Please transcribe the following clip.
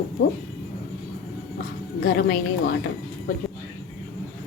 ఉప్పు, గరమైన వాటర్ కొంచెం.